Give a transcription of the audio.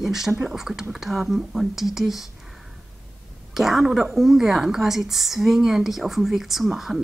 Ihren Stempel aufgedrückt haben und die dich gern oder ungern quasi zwingen, dich auf den Weg zu machen.